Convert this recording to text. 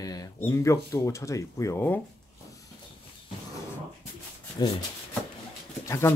옹벽도 쳐져 있고요. 네. 잠깐.